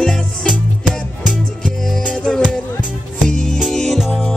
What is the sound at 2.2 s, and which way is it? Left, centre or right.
Music, centre.